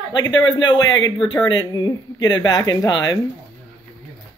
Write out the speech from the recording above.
Like, there was no way I could return it and get it back in time. Oh, you're not giving me that.